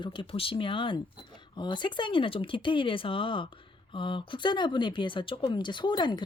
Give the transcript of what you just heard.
이렇게 보시면 색상이나 좀 디테일에서 국산 화분에 비해서 조금 이제 소홀한.